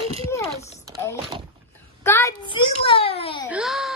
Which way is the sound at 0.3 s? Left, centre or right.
Centre.